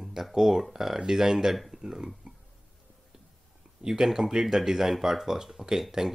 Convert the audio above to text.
The code, design that you can complete the design part first. Okay, thank you.